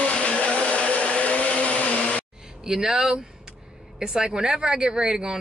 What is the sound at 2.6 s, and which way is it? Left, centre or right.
Speech, centre.